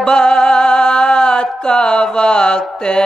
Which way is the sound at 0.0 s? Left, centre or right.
Left.